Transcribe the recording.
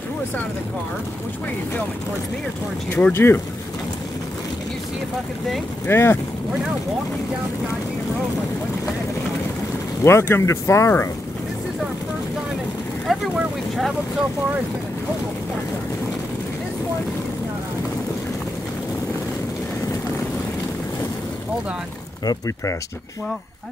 Threw us out of the car. Which way are you filming? Towards me or towards you? Towards you. Can you see a fucking thing? Yeah. We're now walking down the goddamn road like a bunch of vagabonds. Welcome to Faro. This is our first time, and everywhere we've traveled so far has been a total fuck up. This one is not on. Hold on. Up, we passed it. Well, I